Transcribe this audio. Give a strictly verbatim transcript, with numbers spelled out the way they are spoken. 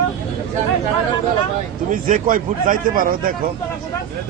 তুমি যে কয় ফুট যাইতে পারো দেখো।